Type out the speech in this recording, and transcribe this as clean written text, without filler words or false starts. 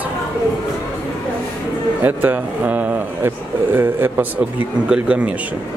Это эпос о Гильгамеше.